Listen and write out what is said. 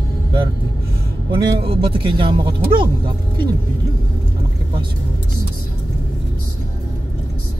Verde. Ano yung ba't kanya makatulong? Dapat kanya bilo. Anak kay pasyo.